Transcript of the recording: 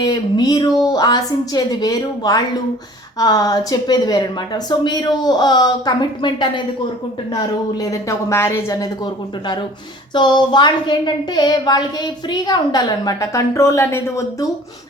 మీరు ఆశించేది వేరు, వాళ్ళు చెప్పేది వేరనమాట. సో మీరు కమిట్మెంట్ అనేది కోరుకుంటున్నారు, లేదంటే ఒక మ్యారేజ్ అనేది కోరుకుంటున్నారు. సో వాళ్ళకి ఏంటంటే వాళ్ళకి ఫ్రీగా ఉండాలన్నమాట, కంట్రోల్ అనేది వద్దు.